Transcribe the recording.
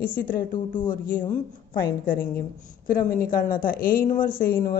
इसी तरह 2 2 और ये हम फाइंड करेंगे। फिर हमें निकालना था A inverse.